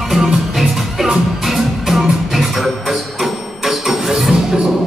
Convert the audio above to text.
Let's go, let's go, let's go, let's go.